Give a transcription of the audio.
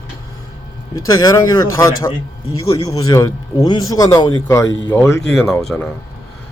밑에 계량기를 다 계량기? 이거 보세요. 온수가 나오니까 이 열기가 나오잖아.